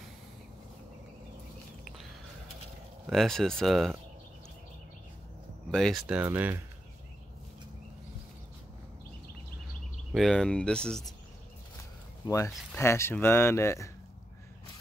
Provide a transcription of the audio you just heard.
That's its base down there. Yeah, and this is my passion vine that